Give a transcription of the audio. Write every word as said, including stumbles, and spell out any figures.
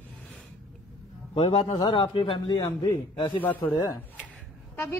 कोई बात ना सर, आपकी फैमिली है, हम भी, ऐसी बात थोड़ी है। तभी।